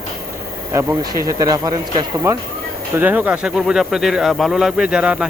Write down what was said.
এবং সেই সাথে রেফারেন্স কাস্টমার। তো যাই হোক, আশা করবো যে আপনাদের ভালো লাগবে। যারা না।